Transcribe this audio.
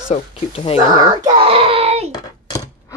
So cute to hang in here.